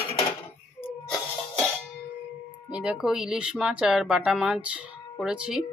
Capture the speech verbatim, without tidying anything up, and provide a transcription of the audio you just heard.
এই দেখো ইলিশ মাছ আর বাটা মাছ করেছি।